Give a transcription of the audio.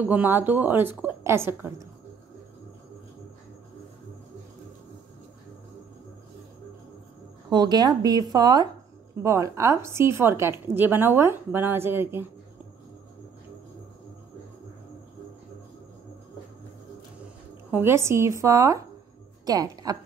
घुमा दो और इसको ऐसा कर दो। हो गया B for ball. अब सी फॉर कैट, ये बना हुआ है, बना ऐसे करके हो गया सी फॉर कैट। अब।